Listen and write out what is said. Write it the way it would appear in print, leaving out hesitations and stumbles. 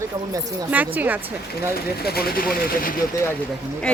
কাপড় ম্যাচিং আছে। ম্যাচিং আছে। ওনার রেটটা বলে দিব না এটা ভিডিওতে আগে দেখেন।